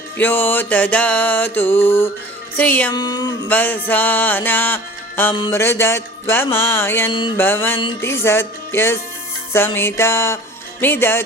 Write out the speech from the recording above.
यो ददातु। श्रियं वसाना अमृतत्वमायन् भवन्ति सत्यः समिता।